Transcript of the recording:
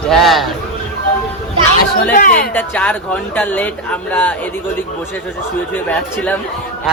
হ্যাঁ, আসলে ট্রেনটা 4 ঘন্টা লেট, আমরা এদিক ওদিক বসে বসে শুয়ে শুয়ে বেড়াচ্ছিলাম।